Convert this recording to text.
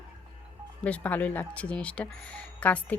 বেশ ভালোই লাগছে জিনিসটা কাছ থেকে।